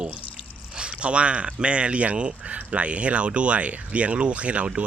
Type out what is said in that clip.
เพราะว่าแม่เลี้ยงไหลให้เราด้วย เลี้ยงลูกให้เราด้วย